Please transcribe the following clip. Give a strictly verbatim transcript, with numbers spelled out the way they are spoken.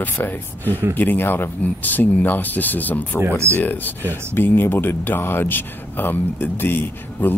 Of faith, Mm-hmm. getting out of seeing Gnosticism for Yes. what it is, Yes. being able to dodge um, the